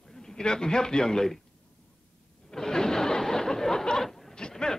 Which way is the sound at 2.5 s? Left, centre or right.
Centre.